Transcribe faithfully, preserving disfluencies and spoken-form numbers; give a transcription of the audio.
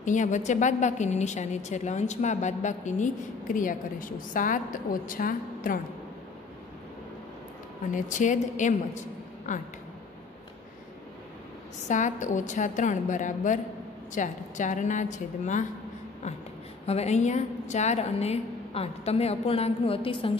અહીંયા વચ્ચે બાદબાકીની નિશાની છે એટલે અંશમાં બાદબાકીની ક્રિયા કરીશું. સાત ઓછા ત્રણ અને છેદ એમ જ આઠ. સાત ઓછા ત્રણ બરાબર ચાર, ચારના છેદમાં આઠ. હવે અહીંયા ચાર અને આઠ, તમે અપૂર્ણાંકનું અતિ.